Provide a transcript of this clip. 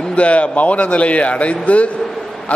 இந்த மௌன நிலையை அடைந்து.